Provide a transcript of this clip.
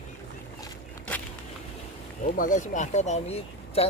हो, मगाशी मागतात आम्ही.